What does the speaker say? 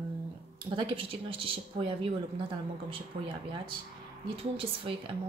Bo takie przeciwności się pojawiły lub nadal mogą się pojawiać. Nie tłumcie swoich emocji.